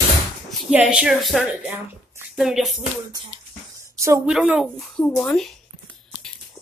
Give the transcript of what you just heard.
Yeah, I should have turned it down. Then we definitely would have tapped. So we don't know who won.